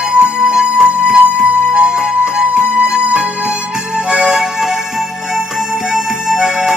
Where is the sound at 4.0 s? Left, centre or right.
Right.